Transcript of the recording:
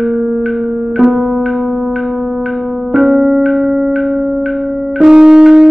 (no speech)